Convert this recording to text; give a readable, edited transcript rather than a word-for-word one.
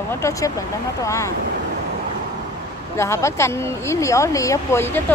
Muab roj tshiab pleev tag nrho rau a. Lawv ho pab kas ib hlis ob hlis yog puas yuav coj tuaj.